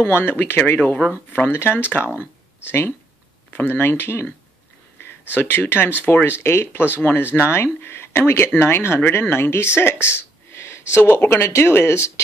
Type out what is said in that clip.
The one that we carried over from the tens column, see? From the 19. So 2 times 4 is 8, plus 1 is 9, and we get 996. So what we're going to do is